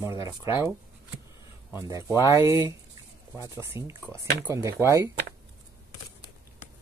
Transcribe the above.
De los Crow. On the White. 4, 5, 5 on the White.